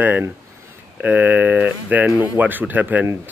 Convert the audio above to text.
Man, then what should happen?